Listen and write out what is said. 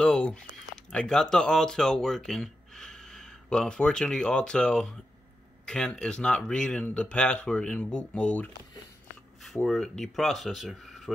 So I got the Autel working, but unfortunately Autel is not reading the password in boot mode for the processor, for